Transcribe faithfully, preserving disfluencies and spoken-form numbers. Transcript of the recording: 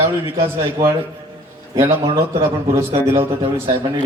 त्यावेळी विकास गायकवाड यांना मरणोत्तर आपण पुरस्कार दिला होता, त्यावेळी साहेबांनी.